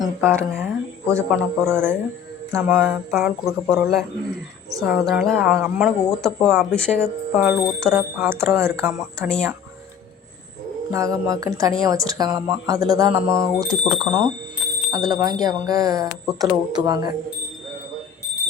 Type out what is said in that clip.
பாருங்கள், பூஜை பண்ண போகிறாரு. நம்ம பால் கொடுக்க போகிறோம்ல, ஸோ அதனால் அம்மனுக்கு அபிஷேக பால் ஊற்றுற பாத்திரம் இருக்காமா தனியாக, நாகம்மாக்குன்னு தனியாக வச்சுருக்காங்களாம்மா. அதில் தான் நம்ம ஊற்றி கொடுக்கணும். அதில் வாங்கி அவங்க புற்றுல ஊற்றுவாங்க.